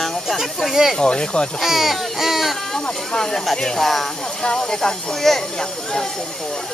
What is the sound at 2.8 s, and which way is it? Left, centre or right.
Speech, centre.